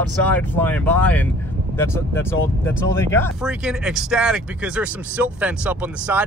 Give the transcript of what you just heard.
Outside flying by, and that's all they got. Freaking ecstatic because there's some silt fence up on the side.